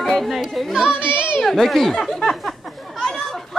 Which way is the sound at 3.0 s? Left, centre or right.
Centre.